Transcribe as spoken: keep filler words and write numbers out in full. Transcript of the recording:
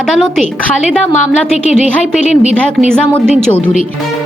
আদালতে খালেদা মামলা থেকে রেহাই পেলেন বিধায়ক নিজামুদ্দিন চৌধুরী।